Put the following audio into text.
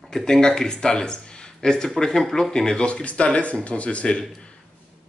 Que tenga cristales. Este, por ejemplo, tiene dos cristales, entonces el